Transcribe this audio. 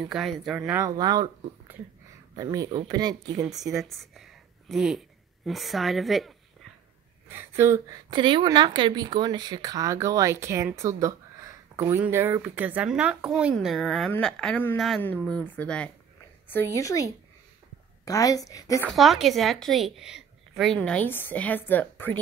You guys are not allowed to let me open it. You can see that's the inside of it. So today we're not going to be going to Chicago. I canceled the going there because I'm not going there. I'm not in the mood for that. So usually, guys, this clock is actually very nice. It has the pretty